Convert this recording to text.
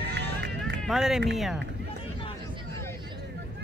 Madre mía.